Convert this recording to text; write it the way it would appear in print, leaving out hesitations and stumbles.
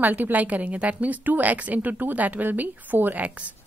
Multiply करेंगे, that means 2x into 2, that will be 4x।